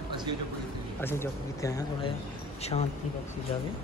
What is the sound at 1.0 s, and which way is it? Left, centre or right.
A man's voice, centre.